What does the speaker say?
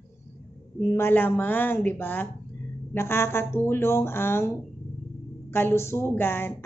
Malamang, di ba? Nakakatulong ang kalusugan.